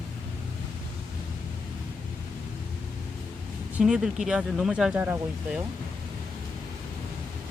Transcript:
지네들끼리 아주 너무 잘 자라고 있어요.